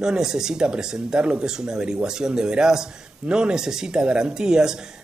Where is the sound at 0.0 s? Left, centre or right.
Centre.